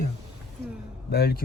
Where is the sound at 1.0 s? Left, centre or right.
Left.